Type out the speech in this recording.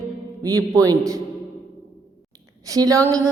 View point. ഷിലോങ്ങിൽ.